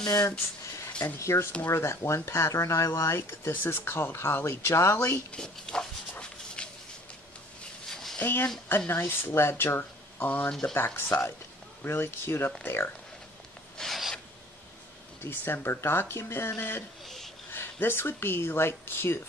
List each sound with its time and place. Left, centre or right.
0.0 s speech: left
1.2 s speech: left
5.3 s speech: centre
6.1 s a sound: centre
7.9 s a sound: centre
8.2 s speech: left
10.7 s speech: left
13.7 s filing: centre
15.2 s speech: left
17.0 s a sound: centre
17.5 s speech: left